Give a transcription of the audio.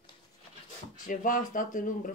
Cineva a stat în umbră.